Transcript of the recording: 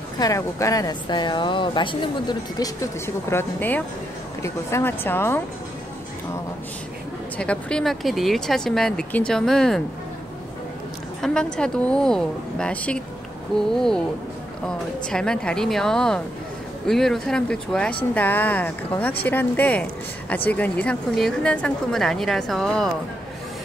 칼하고 깔아놨어요. 맛있는 분들은 두 개씩도 드시고 그러던데요. 그리고 쌍화청. 제가 프리마켓 2일차지만 느낀 점은 한방차도 맛있고 잘만 다리면 의외로 사람들 좋아하신다. 그건 확실한데 아직은 이 상품이 흔한 상품은 아니라서.